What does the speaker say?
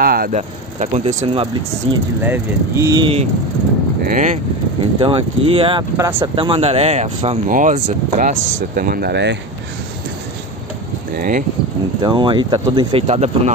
Tá acontecendo uma blitzinha de leve ali, né? Então aqui é a Praça Tamandaré, a famosa Praça Tamandaré, né? Então aí tá toda enfeitada pro